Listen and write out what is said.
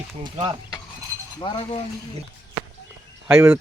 ಹಾಗೆ.